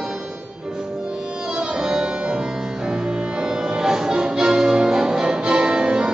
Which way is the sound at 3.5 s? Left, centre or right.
Centre.